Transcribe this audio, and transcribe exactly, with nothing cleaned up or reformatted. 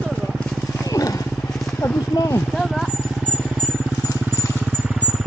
Ah, doucement. Ça va.